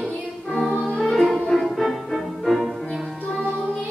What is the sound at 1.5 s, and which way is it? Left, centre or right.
Music, centre.